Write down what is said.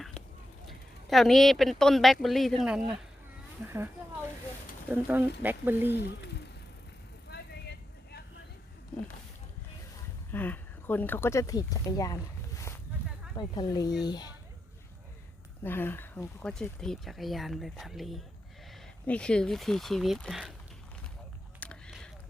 แถวนี้เป็นต้นแบล็คเบอร์รี่ทั้งนั้นนะ นะคะ ต้นแบล็คเบอร์รี่ คนเขาก็จะถีบจักรยาน ไปทะเล นะคะเขาก็จะถีบจักรยานไปทะเล นี่คือวิถีชีวิต